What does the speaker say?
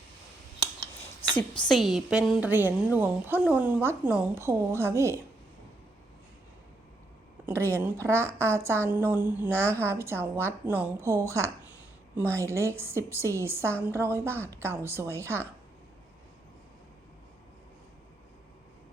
14เป็นเหรียญหลวงพ่อนนท์วัดหนองโพค่ะพี่ เหรียญพระอาจารย์นนท์นะคะพี่จ๋าวัดหนองโพค่ะ หมายเลข14 300 บาทเก่าสวยค่ะ